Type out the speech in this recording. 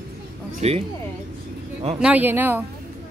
See? Oh. Now you know.